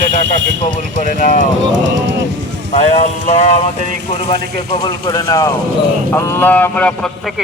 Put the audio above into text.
টাকাকে কবুল করে নাও। আয় আল্লাহ, আমাদের এই কুরবানিকে কবুল করে নাও। আল্লাহ, আমরা প্রত্যেকে।